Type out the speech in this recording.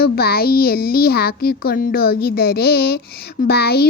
ಬಾಯಿಯಲ್ಲಿ ಹಾಕಿಕೊಂಡು ಅಗಿದರೆ ಬಾಯಿ.